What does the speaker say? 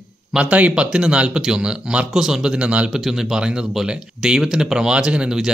മത്തായി 10:41, മർക്കോസ് 9:41 പറയുന്നത് പോലെ ദൈവത്തിന്റെ പ്രവാചകൻ എന്ന്